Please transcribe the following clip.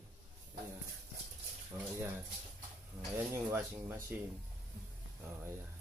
Ayan. Oh, ayan. Oh, ayan yung washing machine. Oh, ayan.